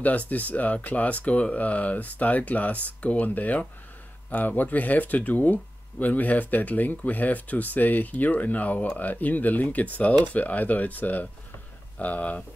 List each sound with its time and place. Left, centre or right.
0.0 s speech: left